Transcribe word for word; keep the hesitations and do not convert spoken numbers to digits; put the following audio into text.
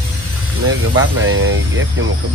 Nếu cái bát này ghép vô một cái.